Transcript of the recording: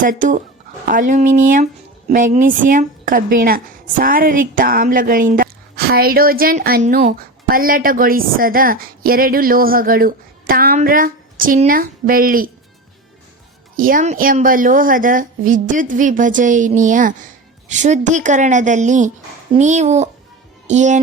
ಸತು, aluminium, magnesium, ಕಬ್ಬಿಣ. ಸಾರರಿಕ್ತ ಆಮ್ಲಗಳಿಂದ hydrogen ಅನ್ನು ಪಲ್ಲಟಗೊಳಿಸದ ಎರಡು ಲೋಹಗಳು ತಾಮ್ರ, ಚಿನ್ನ, ಬೆಳ್ಳಿ. ಎಂ ಎಂಬ ಲೋಹದ ವಿದ್ಯುದ್ವಿಭಜನೀಯ ಶುದ್ಧೀಕರಣದಲ್ಲಿ ನೀವು.